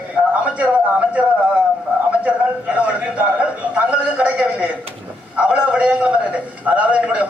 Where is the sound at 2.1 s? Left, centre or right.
Right.